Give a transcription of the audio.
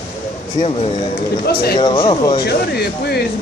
Siempre, desde que lo conozco. Y después.